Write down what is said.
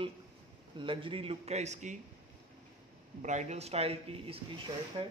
Luxury look है इसकी, bridal style की इसकी शर्ट है।